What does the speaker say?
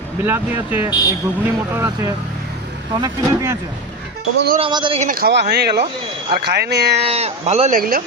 বিলাতি আছে, এই ঘুগনি মটর আছে, তো অনেক কিছু দিয়েছে। তো বন্ধুরা, আমাদের এখানে খাওয়া হয়ে গেল, আর খাই নিয়ে ভালো লাগলো।